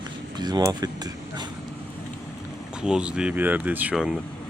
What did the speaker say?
Bizi mahvetti. Close diye bir yerdeyiz şu anda.